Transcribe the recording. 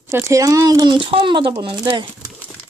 제가 대양양도는 처음 받아보는데.